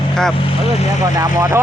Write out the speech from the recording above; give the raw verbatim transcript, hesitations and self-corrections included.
ครับ เขาเอิ้นหยังก่อนหนาหมอท